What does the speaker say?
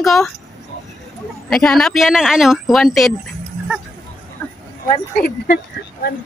Ko. Naghanap yan ng ano, wanted. Wanted.